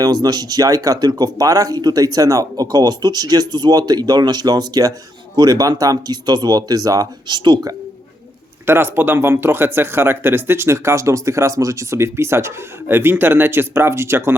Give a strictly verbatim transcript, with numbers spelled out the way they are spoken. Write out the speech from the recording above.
Znosić jajka tylko w parach i tutaj cena około stu trzydziestu złotych i dolnośląskie kury bantamki sto złotych za sztukę. Teraz podam Wam trochę cech charakterystycznych. Każdą z tych ras możecie sobie wpisać w internecie, sprawdzić, jak ona